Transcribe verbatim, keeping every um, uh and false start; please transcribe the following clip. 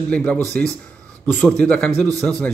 De lembrar vocês do sorteio da camisa do Santos, né?